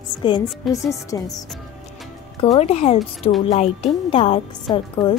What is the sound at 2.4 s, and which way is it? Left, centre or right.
A woman's voice, left.